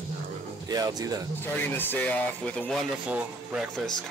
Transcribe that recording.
Yeah, I'll do that. Starting this day off with a wonderful breakfast.